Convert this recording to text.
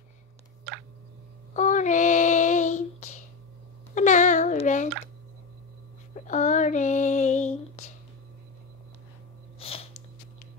Orange. Now red. Orange.